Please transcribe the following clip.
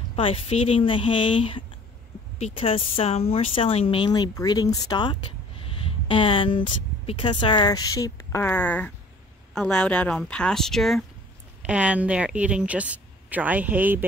By feeding the hay, because we're selling mainly breeding stock, and because our sheep are allowed out on pasture and they're eating just dry hay.